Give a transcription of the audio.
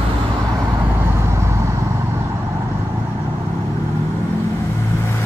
(no speech)